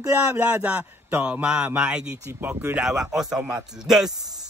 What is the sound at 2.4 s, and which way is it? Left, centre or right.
Speech, right.